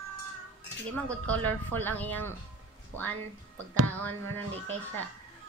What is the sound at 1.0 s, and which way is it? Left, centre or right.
Speech, centre.